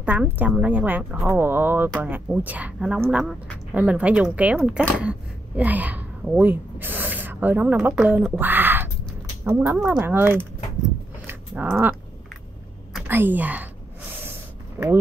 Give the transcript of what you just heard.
800 đó nha các bạn. Ôi coi nè, ui chà, nó nóng lắm nên mình phải dùng kéo mình cắt. Ui, hơi nóng đang bốc lên. Wow, nóng lắm các bạn ơi. Đó. Ây da. Ui.